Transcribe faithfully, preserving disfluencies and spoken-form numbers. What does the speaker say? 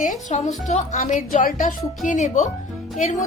সমস্ত আমের জলটা শুকিয়ে নেব। এর মধ্যে।